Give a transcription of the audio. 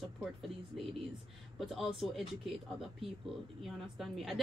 Support for these ladies, but to also educate other people. You understand me? I